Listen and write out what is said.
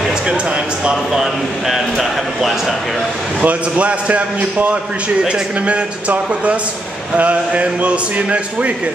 It's good times, a lot of fun, and having a blast out here. Well, it's a blast having you, Paul. I appreciate you taking a minute to talk with us, and we'll see you next week.